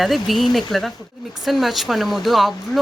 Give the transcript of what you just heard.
அது வி நெக்கில் தான் கொடுத்து mix and match பண்ணும்போது அவ்வளோ.